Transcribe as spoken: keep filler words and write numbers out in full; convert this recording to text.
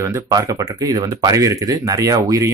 வந்து பார்க்கப்பட்டிருக்கு. இது வந்து பரவி இருக்குது. நிறைய உயிரையும்.